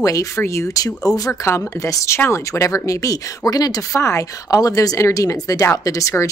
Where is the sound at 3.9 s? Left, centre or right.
Left.